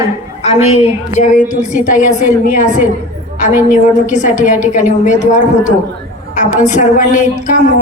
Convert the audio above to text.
आम्ही ज्यावेळी तुलसीताई असेल, मी असेल, आम्ही निवडणुकीसाठी या ठिकाणी उमेदवार होतो. आपण सर्वांनी इतका.